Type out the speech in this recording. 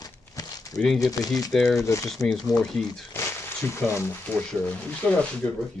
We didn't get the heat there. That just means more heat to come for sure. We still got some good rookies.